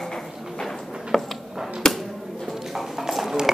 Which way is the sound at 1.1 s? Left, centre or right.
Centre.